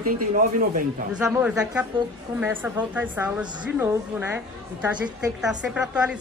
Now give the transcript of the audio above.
89,90. Meus amores, daqui a pouco começa a volta às aulas de novo, né? Então a gente tem que estar sempre atualizado.